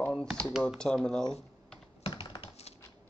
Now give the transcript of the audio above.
Configure terminal.